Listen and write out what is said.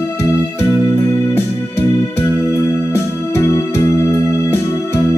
(no speech)